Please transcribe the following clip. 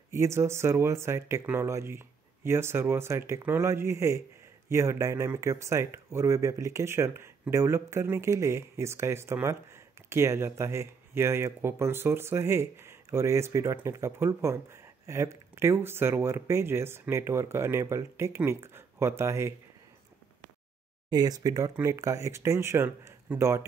Is a server side technology. यह server side technology है। यह डायनामिक वेबसाइट और web application develop करने के लिए इसका इस्तेमाल किया जाता है। यह एक ओपन सोर्स है और ASP.NET का full form active server pages network enable technique होता है। ASP.NET का एक्सटेंशन.